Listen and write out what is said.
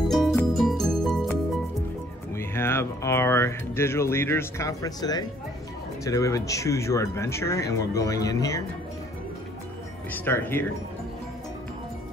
We have our Digital Leaders Conference today. Today we have a Choose Your Adventure, and we're going in here. We start here.